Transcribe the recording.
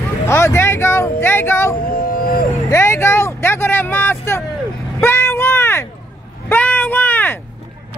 Oh, there you go. There you go. There you go. There go that monster. Burn one. Burn one.